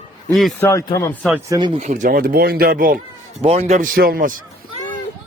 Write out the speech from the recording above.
İyi say tamam say, seni mi kıracağım? Hadi bu oyunda bol. Bu oyunda bir şey olmaz.